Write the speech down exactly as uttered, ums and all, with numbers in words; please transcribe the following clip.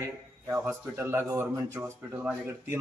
या हॉस्पिटलला, गव्हर्नमेंटचे हॉस्पिटल माझ्याकडे तीन.